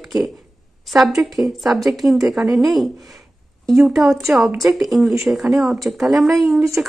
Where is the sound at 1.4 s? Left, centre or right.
Centre.